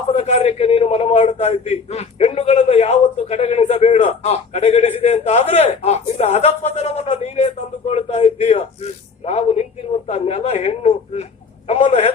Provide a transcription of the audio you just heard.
ಪಾಪದ ಕಾರ್ಯಕ್ಕೆ ನೀನು ಮನ ಮಾಡುತ್ತಾ ಇದ್ದಿ. ಹೆಣ್ಣುಗಳನ್ನ ಯಾವತ್ತು ಕಡೆಗಣಿಸಬೇಡ. ಕಡೆಗಣಿಸಿದೆ ಅಂತ ಆದ್ರೆ ನಿನ್ನ ಅಧಪತನವನ್ನ ನೀನೇ ತಂದುಕೊಳ್ತಾ ಇದ್ದೀಯ. ನಾವು ನಿಂತಿರುವಂತಹ ನೆಲ ಹೆಣ್ಣು, ನಮ್ಮನ್ನು.